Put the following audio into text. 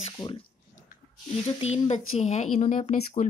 School. ये जो तीन बच्चे हैं, इन्होंने अपने स्कूल।